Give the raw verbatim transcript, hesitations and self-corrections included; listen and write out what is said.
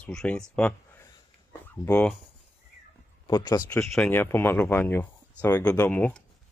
Posłuszeństwa, bo podczas czyszczenia, po malowaniu całego domu.